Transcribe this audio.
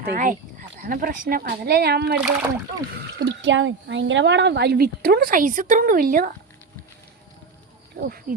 അതാണ് പ്രശ്നം. അതല്ലേ ഞാൻ അമ്മ പറഞ്ഞു പിടിക്കാന്ന്. ഭയങ്കര പാടാ. ഇത്രയുണ്ട് സൈസ്, ഇത്രയുണ്ട്, വലിയതാ.